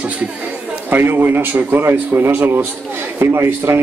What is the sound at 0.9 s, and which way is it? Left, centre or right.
Speech, right.